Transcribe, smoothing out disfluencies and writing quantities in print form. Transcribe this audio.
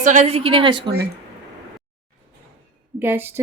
টাকা দিয়ে কিনে খাস কোনে? গ্যাসটা।